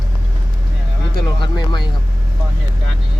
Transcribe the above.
มีแต่รถคันใหม่ๆครับ พอเหตุการณ์อย่างนี้